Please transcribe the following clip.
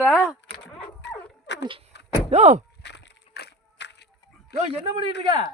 யோ யோ, என்ன பண்ணிட்டு இருக்க?